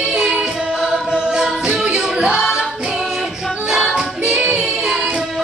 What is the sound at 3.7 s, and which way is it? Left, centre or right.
Music, centre.